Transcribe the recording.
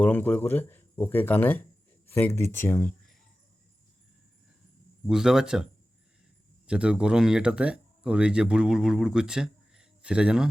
গরম করে করে ওকে কানে সেঁক দিচ্ছি আমি, বুঝতে পারছো? যাতে গরম ইয়েটাতে ওর এই যে বুড়বুড় বুড়বুড় করছে সেটা যেন।